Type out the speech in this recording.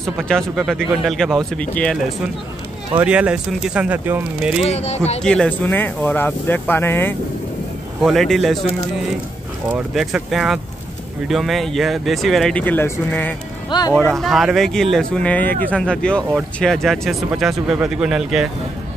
650 रुपये प्रति क्विंटल के भाव से बिकी है लहसुन। और यह लहसुन किसान साथियों मेरी खुद की लहसुन है और आप देख पा रहे हैं क्वालिटी लहसुन की। और देख सकते हैं आप वीडियो में यह देसी वैरायटी की लहसुन है और हारवे की लहसुन है ये किसान साथियों। और 6650 रुपये प्रति क्विंटल के।